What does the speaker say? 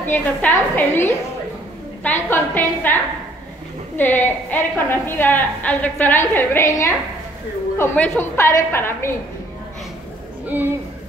Siento tan feliz, tan contenta de haber conocido al doctor Ángel Breña, como es un padre para mí. Y